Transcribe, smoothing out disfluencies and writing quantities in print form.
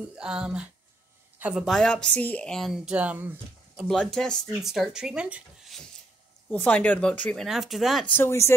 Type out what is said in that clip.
Have a biopsy and a blood test and start treatment. We'll find out about treatment after that. So we said